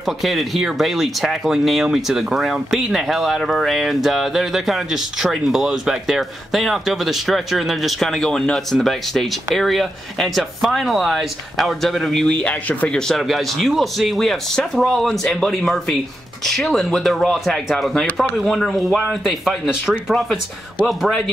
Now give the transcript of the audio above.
Replicated here, Bayley tackling Naomi to the ground, beating the hell out of her, and they're kind of just trading blows back there. They knocked over the stretcher, and they're just kind of going nuts in the backstage area. And to finalize our WWE action figure setup, guys, you will see we have Seth Rollins and Buddy Murphy chilling with their Raw tag titles. Now, you're probably wondering, well, why aren't they fighting the Street Profits? Well, Brad, you